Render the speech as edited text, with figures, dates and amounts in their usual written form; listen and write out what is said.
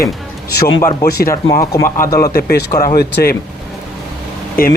সোমবার বসিরহাট মহকুমা আদালতে পেশ করা হয়েছে।